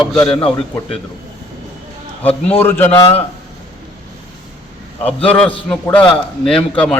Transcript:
ಜವಾಬ್ದಾರಿಯನ್ನು ಅವ್ರಿಗೆ ಕೊಟ್ಟಿದ್ದರು. 13 ಜನ ಅಬ್ಸರ್ವರ್ಸ್ನು ಕೂಡ ನೇಮಕ.